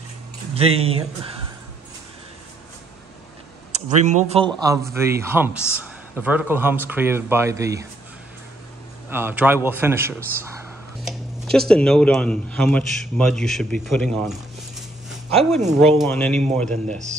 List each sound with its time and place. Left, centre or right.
0.6 s speech: centre
3.7 s speech: centre
9.1 s speech: centre
15.0 s a sound: centre
16.0 s speech: centre